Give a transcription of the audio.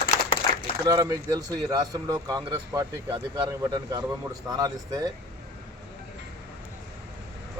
మిత్రులారా, మీకు తెలుసు, ఈ రాష్ట్రంలో కాంగ్రెస్ పార్టీకి అధికారం ఇవ్వడానికి 63 స్థానాలు ఇస్తే